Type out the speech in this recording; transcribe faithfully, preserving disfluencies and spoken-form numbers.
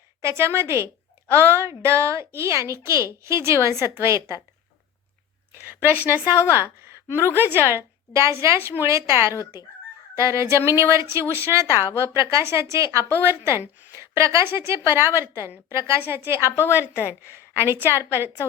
त्याच्यामध्ये अ, ड, ई आणि के ही जीवनसत्व येतात. प्रश्न सहावा, मृगजळ डॅश डॅशमुळे तयार होते. तर जमिनीवरची उष्णता व प्रकाशाचे अपवर्तन, प्रकाशाचे परावर्तन, प्रकाशाचे अपवर्तन आणि चार पर.